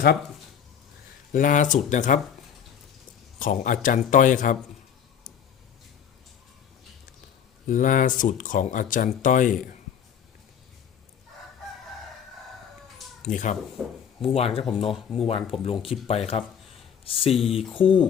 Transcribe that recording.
ครับ ล่าสุดนะครับ ของอาจารย์ต้อยครับ ล่าสุดของอาจารย์ต้อย นี่ครับ เมื่อวานครับผมเนาะเมื่อวานผมลงคลิปไปครับ4คู่